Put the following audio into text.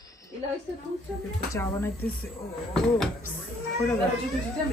চা বানাইতেছে। ও।